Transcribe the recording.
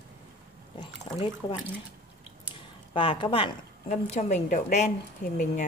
Đây, gạo lứt các bạn nhé. Và các bạn ngâm cho mình đậu đen thì mình.